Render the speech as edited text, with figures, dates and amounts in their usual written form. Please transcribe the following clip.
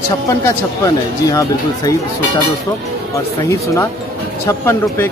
56 का 56 है। जी हाँ, बिल्कुल सही सोचा दोस्तों और सही सुना, 56 रुपये।